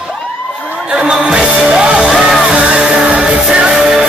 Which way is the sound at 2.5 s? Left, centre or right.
Right.